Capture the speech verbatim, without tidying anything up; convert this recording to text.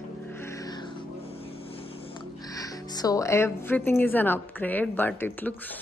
So everything is an upgrade, but it looks.